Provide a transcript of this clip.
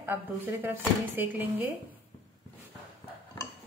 अब दूसरी तरफ से भी सेक लेंगे।